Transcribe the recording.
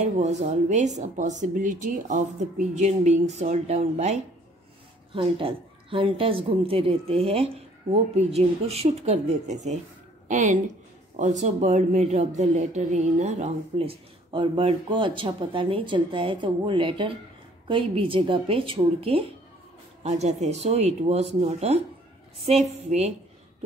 Was always a possibility of the pigeon being shot down by hunters. Hunters घूमते रहते हैं, वो pigeon को शूट कर देते थे। And also bird may drop the letter in a wrong place. और बर्ड को अच्छा पता नहीं चलता है तो वो लेटर कई भी जगह पे छोड़ के आ जाते हैं। So it was not a safe way.